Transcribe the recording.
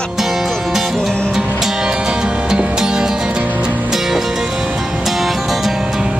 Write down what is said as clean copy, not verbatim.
Encore une fois.